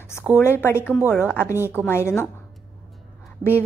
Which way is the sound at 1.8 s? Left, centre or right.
Left.